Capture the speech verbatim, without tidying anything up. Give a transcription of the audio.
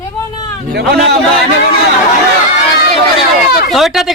ছয়টা থেকে।